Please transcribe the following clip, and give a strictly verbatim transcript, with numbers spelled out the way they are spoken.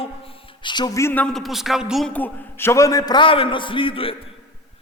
Щоб він нам допускав думку, що ви неправильно слідуєте.